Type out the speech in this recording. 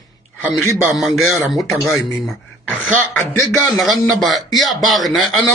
Xa mixi ba mangɛya ra, muxu tan xa i mima. A xa a dégâts naxan naba, i a baxi na, a na.